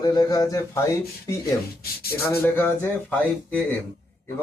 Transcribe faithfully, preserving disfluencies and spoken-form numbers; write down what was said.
লেখা আছে five P M, এখানে লেখা আছে five A M. এবং।